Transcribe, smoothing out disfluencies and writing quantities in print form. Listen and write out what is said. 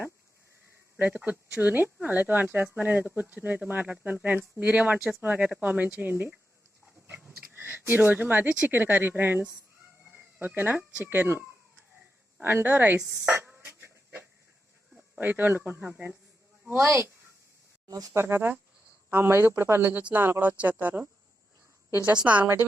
ఇప్పుడైతే కూర్చుని వాళ్ళైతే వంట చేస్తున్నాను, నేనైతే కూర్చుని అయితే మాట్లాడుతున్నాను ఫ్రెండ్స్. మీరేం వంట చేసుకున్నా నాకైతే కామెంట్ చేయండి. ఈరోజు మాది chicken curry friends, ఓకేనా? Chicken and rice అయితే వండుకుంటున్నాం ఫ్రెండ్స్. ఓయ్. వస్తారు కదా అమ్మాయి ఇప్పుడు పని నుంచి వచ్చి నాన్న కూడా వచ్చేస్తారు. వీళ్ళు స్నానం అంటే.